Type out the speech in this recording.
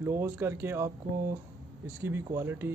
Close करके आपको इसकी भी क्वालिटी।